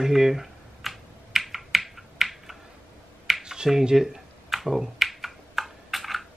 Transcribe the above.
Here. Let's change it. Oh.